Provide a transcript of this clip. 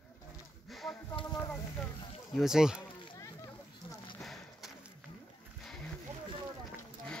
यो चाहिँ।